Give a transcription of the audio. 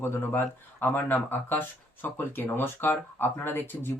ধন্যবাদ। আমার নাম আকাশ, সকলকে নমস্কার। আপনারা দেখছেন।